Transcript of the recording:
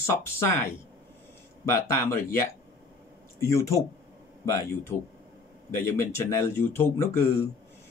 សព្វផ្សាយបាទតាមរយៈ YouTube បាទ YouTube ដែលយើងមាន channel YouTube នោះគឺ។